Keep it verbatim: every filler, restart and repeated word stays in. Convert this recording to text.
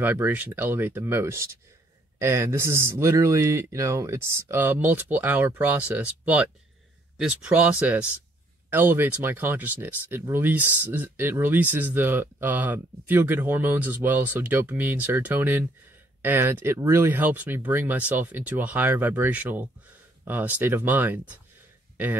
Vibration elevate the most. And this is literally, you know, it's a multiple hour process, but this process elevates my consciousness. It releases, it releases the uh, feel-good hormones as well, so dopamine, serotonin, and it really helps me bring myself into a higher vibrational uh, state of mind. And